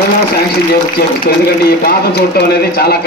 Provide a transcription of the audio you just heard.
Sanction చేపిస్తాం. ఎందుకంటే ఈ బాధ చూడటం అనేది చాలా.